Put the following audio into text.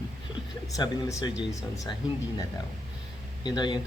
Sabi ni Mr. Jason sa hindi na daw. Yun daw yung